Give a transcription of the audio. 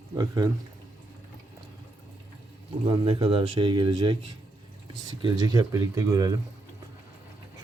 Bakın. Buradan ne kadar şey gelecek. Pislik gelecek, hep birlikte görelim.